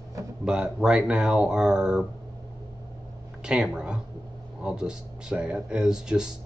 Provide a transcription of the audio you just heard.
But right now our camera, I'll just say it, is just